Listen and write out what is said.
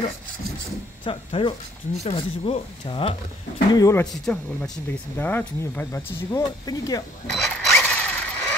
자, 자이로 중립 딱 맞추시고, 자, 중립 요걸 맞추시죠? 요걸 맞추시면 되겠습니다. 중립 맞추시고 당길게요.